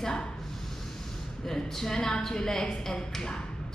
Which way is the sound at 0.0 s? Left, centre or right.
Centre.